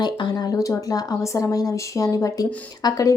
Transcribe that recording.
ఆ నాలుగు చోట్ల అవసరమైన విషయాల్ని బట్టి అక్కడి.